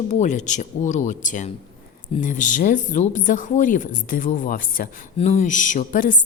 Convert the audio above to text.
Боляче у роті. Невже зуб захворів, здивувався. Ну і що, перестав?